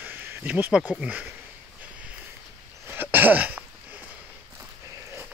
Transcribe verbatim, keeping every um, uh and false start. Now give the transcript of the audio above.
Ich muss mal gucken.